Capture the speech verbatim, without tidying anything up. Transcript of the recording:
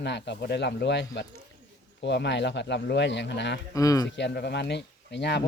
นะก็บ่ได้ร่ำรวยบัดผัวใหม่เราผัดร่ำรวยหยังหั้นนะ อืม สิเขียนไปประมาณนี้ในย่า.